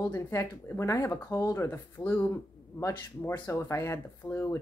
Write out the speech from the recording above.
In fact, when I have a cold or the flu, much more so if I had the flu,